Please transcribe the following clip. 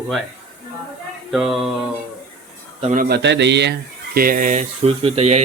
હોય તો તમને બતાવી દઈએ કે શું શું તૈયારી.